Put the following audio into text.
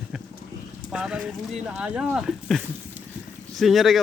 Parang hindi na aya. Senior.